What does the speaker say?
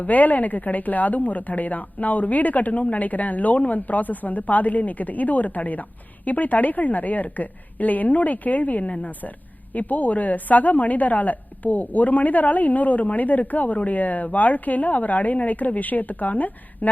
வேலை எனக்கு கிடைக்கல, அதுவும் ஒரு தடை தான். நான் ஒரு வீடு கட்டணும்னு நினைக்கிறேன், லோன் வந்து ப்ராசஸ் வந்து பாதியிலே நிக்குது, இது ஒரு தடை தான். இப்படி தடைகள் நிறைய இருக்கு. இல்ல என்னுடைய கேள்வி என்னன்னா சார், இப்போ ஒரு சக மனிதரால, இப்போ ஒரு மனிதரால இன்னொரு ஒரு மனிதருக்கு அவருடைய வாழ்க்கையில அவர் அடைய நினைக்கிற விஷயத்துக்கான